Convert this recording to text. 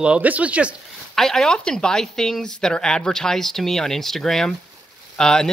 This was just, I often buy things that are advertised to me on Instagram, and